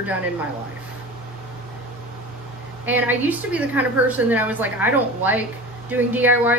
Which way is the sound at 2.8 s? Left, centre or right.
Centre.